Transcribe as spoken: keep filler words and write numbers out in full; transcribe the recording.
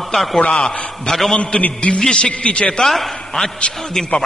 అంతా కూడా భగవంతుని దివ్యశక్తి చేత ఆచ్ఛాదింపబ.